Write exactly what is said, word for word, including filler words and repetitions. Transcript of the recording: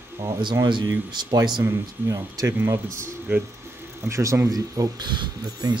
Uh, as long as you splice them and, you know, tape them up, it's good. I'm sure some of the, oh, the thing's